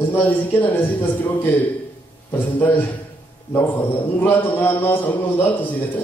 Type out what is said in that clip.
Es más, ni siquiera necesitas, creo que, presentar la hoja, o sea, un rato nada más, algunos datos y de frente.